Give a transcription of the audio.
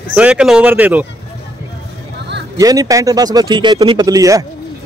तो एक लोअर दे दो। ये नहीं पैंट, बस बस ठीक है, इतनी पतली है।